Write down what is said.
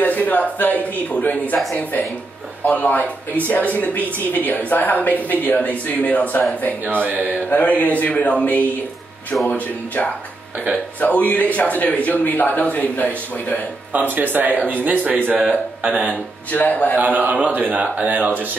There's going to be like 30 people doing the exact same thing on like, have you ever seen the BT videos? Like how they make a video and they zoom in on certain things. Oh, yeah. They're only going to zoom in on me, George and Jack. Okay. So all you literally have to do is you're going to be like, no one's going to even notice what you're doing. I'm just going to say I'm using this razor and then Gillette, whatever. I'm not doing that, and then I'll just